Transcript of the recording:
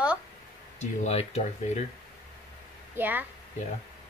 Do you like Darth Vader? Yeah. Yeah.